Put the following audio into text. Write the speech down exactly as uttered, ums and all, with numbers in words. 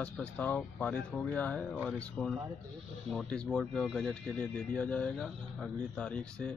प्रस्ताव पारित हो गया है और इसको नोटिस बोर्ड पे और गजट के लिए दे दिया जाएगा। अगली तारीख से।